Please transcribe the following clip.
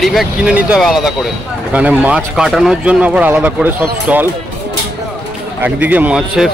Bag কিনে নিতে হবে আলাদা করে। এখানে মাছ কাটানোর জন্য আবার আলাদা করে সব স্টল। একদিকে মাছের।